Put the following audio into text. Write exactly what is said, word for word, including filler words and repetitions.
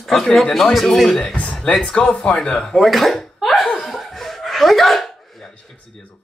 Okay, der neue Pokédex. Let's go, Freunde. Oh mein Gott. Oh mein Gott. Ja, ich gebe sie dir so.